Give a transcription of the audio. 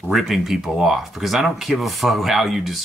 ripping people off, because I don't give a fuck how you